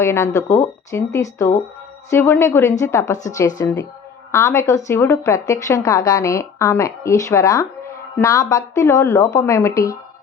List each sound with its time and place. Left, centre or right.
0.0 s a woman's voice: centre